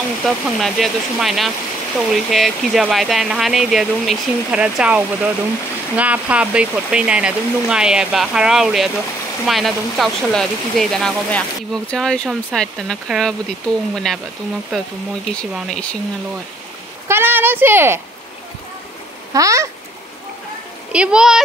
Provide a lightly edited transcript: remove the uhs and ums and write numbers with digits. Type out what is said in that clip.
ꯑꯃꯨꯛꯇ ꯐꯪꯅꯗ꯭ꯔꯦ꯫ ꯑꯗꯣ ꯁꯨꯃꯥꯏꯅ ꯇꯧꯔꯤꯁꯦ ꯀꯤꯖꯕ ꯍꯥꯏꯇꯥꯔꯦ꯫ ꯅꯍꯥꯟꯈꯩꯗꯤ ꯑꯗꯨꯝ ꯏꯁꯤꯡ ꯈꯔ ꯆꯥꯎꯕꯗꯣ ꯑꯗꯨꯝ ꯉꯥ ꯐꯥꯕꯩ ꯈꯣꯠꯄꯩ ꯅꯥꯏꯅ ꯑꯗꯨꯝ ꯅꯨꯡꯉꯥꯏꯌꯦꯕ, ꯍꯔꯥꯎꯔꯦ꯫ ꯑꯗꯣ ꯁꯨꯃꯥꯏꯅ ꯑꯗꯨꯝ ꯆꯥꯎꯁꯜꯂꯛꯑꯗꯤ ꯀꯤꯖꯩꯗꯅꯀꯣ ꯃꯌꯥꯝ꯫ ꯏꯕꯣꯛꯆꯥ ꯍꯣꯏ ꯁꯣꯝ ꯁꯥꯏꯠꯇꯅ ꯈꯔꯕꯨꯗꯤ ꯇꯣꯡꯕꯅꯦꯕ, ꯑꯗꯨꯃꯛꯇꯁꯨ ꯃꯣꯏꯒꯤ ꯁꯤꯐꯥꯎꯅ ꯏꯁꯤꯡꯅ ꯂꯣꯏꯔꯦ꯫ ꯀꯅꯥꯅꯣ ꯁꯦ? ꯍꯥ? ꯏꯕꯣ꯫